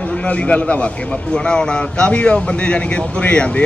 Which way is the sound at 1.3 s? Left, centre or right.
Centre.